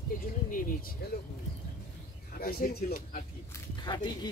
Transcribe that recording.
এই জন্য নিয়ে নিয়েছি। খাঁটি ঘি।